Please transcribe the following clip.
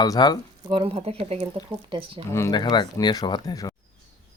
ঝাল। গরম ভাতে খেতে কিন্তু খুব টেস্টি। দেখা যাক, নিয়ে এসো, ভাত নিয়ে এসো।